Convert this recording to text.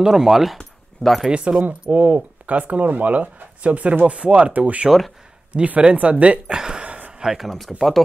Normal, dacă e să luăm o cască normală, se observă foarte ușor diferența de... Hai că n-am scăpat-o.